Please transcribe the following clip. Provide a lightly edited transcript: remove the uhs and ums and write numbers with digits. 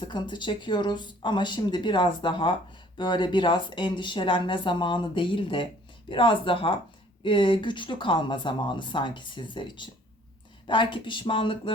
Sıkıntı çekiyoruz ama şimdi biraz daha böyle biraz endişelenme zamanı değil de biraz daha güçlü kalma zamanı sanki sizler için. Belki pişmanlıklar.